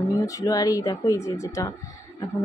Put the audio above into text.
ছিল। আর এই দেখো, এই যে যেটা এখন।